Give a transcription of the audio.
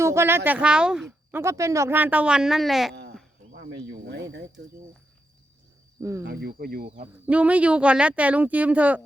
อยู่ก็แล้วแต่เขา มันก็เป็นดอกทานตะวันนั่นแหละ ผมว่าไม่อยู่ ไหนไหนตัวอยู่ เอาอยู่ก็อยู่ครับ อยู่ไม่อยู่ก่อนแล้วแต่ลุงจิมเถอะ